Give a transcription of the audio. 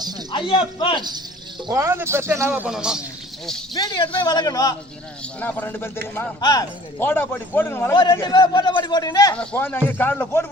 ஐயப்பன். குழந்தை பெத்த என்னவா பண்ணணும்? வீட்டுக்கு எடுத்து போய் வளர்க்கணும். என்ன பண்ண ரெண்டு பேரும் தெரியுமா? போடா போடி போடுங்க. ஒரு ரெண்டு பேரும் போட்ட போட்டி போட்டுக்கின்னு அந்த குழந்தை அங்கே காடுல போட்டு.